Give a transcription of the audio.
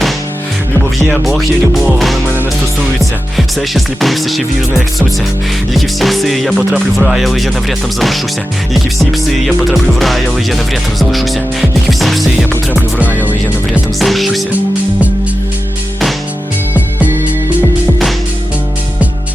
Любов є, Бог є любов, але мене не стосується. Все ще сліпий, все ще вірний, як цуця. Як і всі пси, я потраплю в рай, але я навряд там залишуся. Як і всі пси, я потраплю в рай, але я навряд там залишуся. Як і всі пси, я потраплю в рай, але я навряд там залишуся.